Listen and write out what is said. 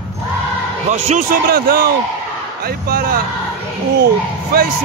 Rochilson Brandão, aí para o Facebook.